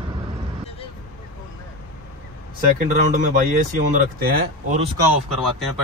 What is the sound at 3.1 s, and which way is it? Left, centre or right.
Speech, right.